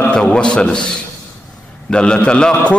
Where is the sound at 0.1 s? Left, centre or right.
Centre.